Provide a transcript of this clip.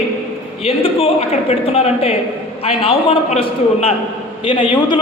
ఎందుకు అక్కడ పెడుతున్నారంటే ఆయన అవమానపరుస్తూ ఉన్నారు. ఈయన యూదులు.